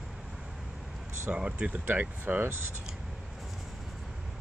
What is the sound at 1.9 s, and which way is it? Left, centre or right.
Speech, right.